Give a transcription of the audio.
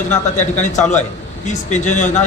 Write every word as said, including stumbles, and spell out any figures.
योजना आता त्या ठिकाणी चालू आहे. तीच पेन्शन योजना.